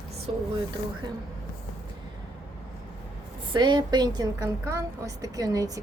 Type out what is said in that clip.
Совую трохи. Це Painting Cancan. Ось такий у неї.